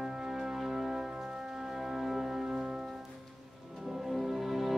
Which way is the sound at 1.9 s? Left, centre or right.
Centre.